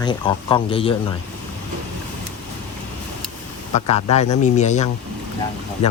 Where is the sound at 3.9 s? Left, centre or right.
Centre.